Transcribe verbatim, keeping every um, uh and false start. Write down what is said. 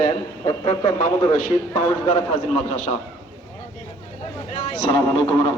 অধ্যক্ষ মাহমুদুর রশিদ, পাউশগাড়া ফাজিল মাদ্রাসা। সালাম আলাইকুম।